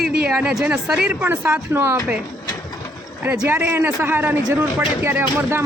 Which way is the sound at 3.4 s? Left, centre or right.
Right.